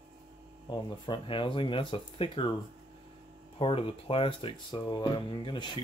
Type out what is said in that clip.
On the front housing. That's a thicker part of the plastic, so I'm going to shoot.